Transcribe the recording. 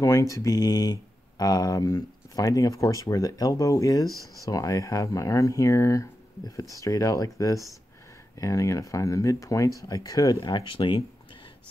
Going to be finding, of course, where the elbow is. So I have my arm here, if it's straight out like this, and I'm going to find the midpoint. I could actually